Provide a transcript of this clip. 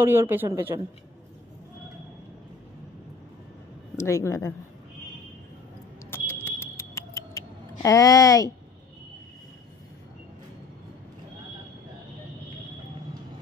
ওর পেছন পেছন। এইগুলো দেখো, এই।